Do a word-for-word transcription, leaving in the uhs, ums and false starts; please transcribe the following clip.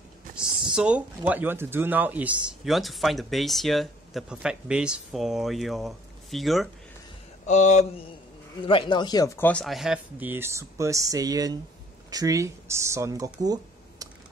So what you want to do now is you want to find the base here, the perfect base for your figure. Um, right now here, of course, I have the Super Saiyan three Son Goku.